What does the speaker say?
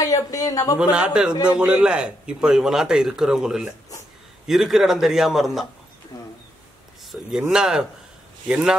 எப்படி நம்ம இவன் நாட்டை இருந்தவங்களும் இல்ல, இப்ப இவன் நாட்டை இருக்கிறவங்களும் இல்ல. இருக்கிற இடம் தெரியாம இருந்தான். என்ன என்ன.